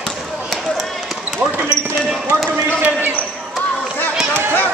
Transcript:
Work him, Ethan. Work him, Ethan.